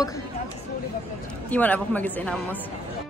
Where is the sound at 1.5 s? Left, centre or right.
Centre.